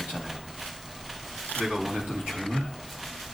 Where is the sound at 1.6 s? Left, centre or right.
Centre.